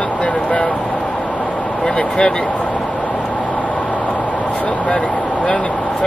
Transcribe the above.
Something about when they cut it, something about it running.